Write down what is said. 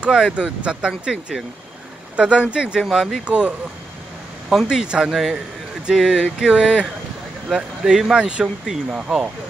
过来就10冬进前，10冬进前嘛，美国房地产的这叫雷曼兄弟嘛，吼。